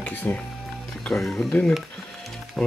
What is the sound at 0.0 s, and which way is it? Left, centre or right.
Music, left.